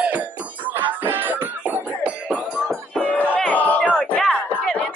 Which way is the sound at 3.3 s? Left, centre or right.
Left.